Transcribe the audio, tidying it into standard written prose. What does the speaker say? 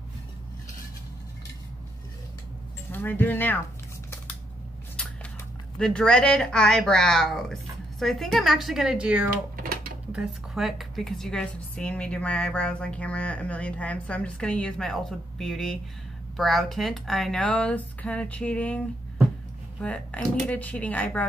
What am I doing now? The dreaded eyebrows. So I think I'm actually going to do this quick because you guys have seen me do my eyebrows on camera a million times. So I'm just going to use my Ulta Beauty brow tint. I know this is kind of cheating, but I need a cheating eyebrow.